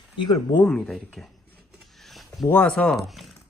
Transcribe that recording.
이걸 모읍니다. 이렇게 모아서.